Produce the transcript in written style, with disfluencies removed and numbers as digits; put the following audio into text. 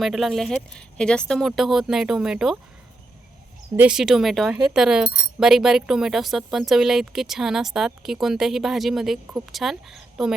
Tomato लागले आहेत. हे जास्त मोठं होत नाही टोमॅटो, देशी टोमॅटो आहे. तर बारीक बारीक टोमॅटो असतात, पण चवीला इतके छान असतात की कोणत्याही भाजीमध्ये खूप छान टोमॅटो.